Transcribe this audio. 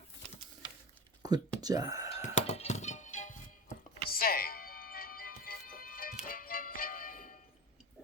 구자. Say.